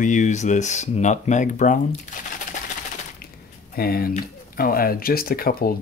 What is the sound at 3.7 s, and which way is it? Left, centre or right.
Speech, left.